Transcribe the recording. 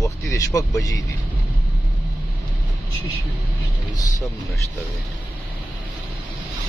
وختي دی، 6 بجې دي. څه شي؟ هېڅ هم نشته دی.